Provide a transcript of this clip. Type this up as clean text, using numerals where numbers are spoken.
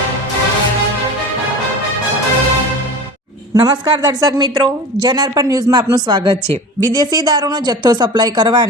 નમસ્કાર દર્શક મિત્રો, જનાર્પણ ન્યૂઝમાં આપનું સ્વાગત છે. વિદેશી દારૂનો જથ્થો સપ્લાય કરવા.